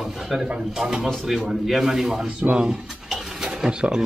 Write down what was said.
تختلف عن الطعام المصري وعن اليمني وعن السعودي. ما شاء الله.